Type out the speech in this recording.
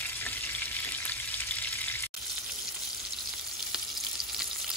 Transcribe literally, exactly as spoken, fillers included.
(no speech)